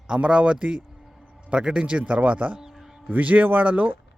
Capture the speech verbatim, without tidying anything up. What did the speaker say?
అమరావతి ప్రకటించిన తర్వాత విజయవాడలో.